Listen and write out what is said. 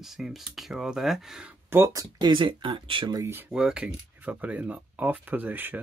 It seems secure there. But is it actually working? If I put it in the off position,